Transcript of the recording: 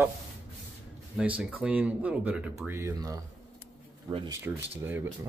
Nice and clean, a little bit of debris in the registers today, but